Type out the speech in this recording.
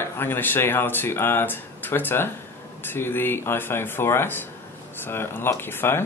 I'm going to show you how to add Twitter to the iPhone 4S. So unlock your phone.